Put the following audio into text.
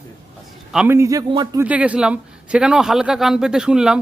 আমি নিজে কুমারটুলিতে গেছিলাম, সেখানেও হালকা কান পেতে শুনলাম।